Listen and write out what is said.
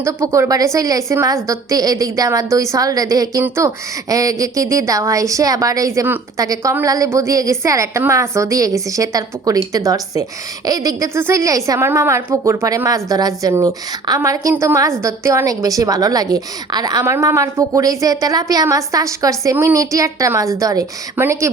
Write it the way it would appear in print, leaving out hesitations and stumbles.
কিন্তু পুকুর বাড়ি চলে আইছি মাছ ধরতে। এদিক দিয়ে আমার দুই সলরে দেখে কিন্তু কি দিয়ে দেওয়া হয়, সে আবার এই যে তাকে কমলা লেবু দিয়ে গেছে আর একটা মাছও দিয়ে গেছে, সে তার পুকুরিতে ধরছে। এই দিক দিয়ে তো চলে আইছে আমার মামার পুকুর পাড়ে মাছ ধরার জন্য। আমার কিন্তু মাছ ধরতে অনেক বেশি ভালো লাগে। আর আমার মামার পুকুরে যে তেলাপিয়া মাছ চাষ করছে, মিনিটই একটা মাছ ধরে, মানে কি।